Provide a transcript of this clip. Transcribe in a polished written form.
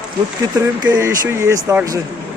Тут підтримка еще есть также.